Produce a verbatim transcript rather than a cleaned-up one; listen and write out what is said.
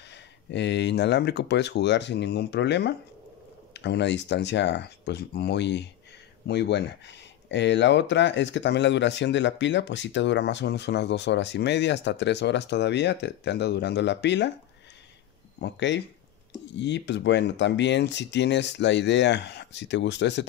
Eh, inalámbrico puedes jugar sin ningún problema a una distancia pues muy, muy buena. Eh, la otra es que también la duración de la pila, pues sí te dura más o menos unas dos horas y media, hasta tres horas todavía te, te anda durando la pila. Ok. Y pues bueno, también si tienes la idea, si te gustó este